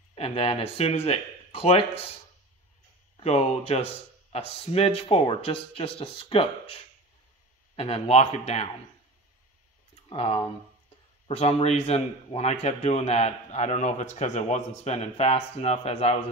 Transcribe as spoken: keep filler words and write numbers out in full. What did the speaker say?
And then as soon as it clicks, go just a smidge forward, just, just a scotch, and then lock it down. Um, for some reason, when I kept doing that, I don't know if it's 'cause it wasn't spinning fast enough as I was